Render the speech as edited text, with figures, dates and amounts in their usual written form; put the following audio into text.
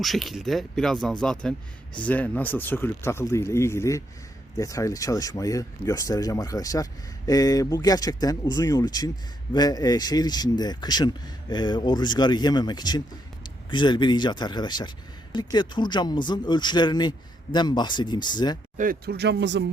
Bu şekilde birazdan zaten size nasıl sökülüp takıldığı ile ilgili detaylı çalışmayı göstereceğim arkadaşlar. Bu gerçekten uzun yol için ve şehir içinde kışın o rüzgarı yememek için güzel bir icat arkadaşlar. Özellikle tur camımızın ölçülerinden bahsedeyim size. Evet, tur camımızın